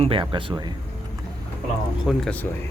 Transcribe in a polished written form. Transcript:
แบบก็สวย ปลอม คนก็สวย